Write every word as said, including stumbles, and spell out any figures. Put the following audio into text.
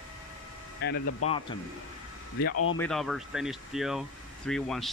and at the bottom. They are all made of stainless steel three one.